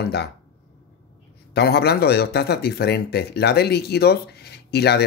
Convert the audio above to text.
Estamos hablando de dos tazas diferentes, la de líquidos y la de